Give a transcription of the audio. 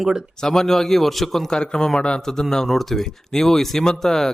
ಸಾಮಾನ್ಯವಾಗಿ ವರ್ಷಕ್ಕೊಂದು ಕಾರ್ಯಕ್ರಮ ಮಾಡೋ ಅಂತದನ್ನ ನಾವು ನೋಡ್ತೀವಿ. ನೀವು ಈ ಸೀಮಂತ.